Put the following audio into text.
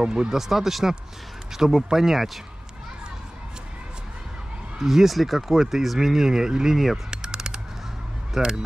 Будет достаточно, чтобы понять, есть ли какое-то изменение или нет. Так,